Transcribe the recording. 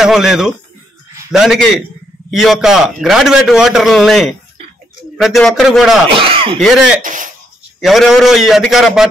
లేదు. దానికి ఈ యొక్క గ్రాడ్యుయేట్ ఓటర్లని ప్రతి ఒక్కరు కూడా ఏరే ఎవరెవరో ఈ అధికార పార్టీ.